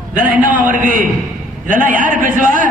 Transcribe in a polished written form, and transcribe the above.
இதெல்லாம் என்னவா வருது? இதெல்லாம் யாரு பேசுவா?